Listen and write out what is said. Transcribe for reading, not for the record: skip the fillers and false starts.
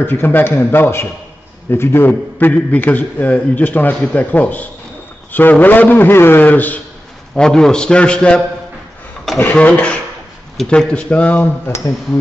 If you come back and embellish it, if you do it, because you just don't have to get that close. So what I'll do here is I'll do a stair step approach to take this down. I think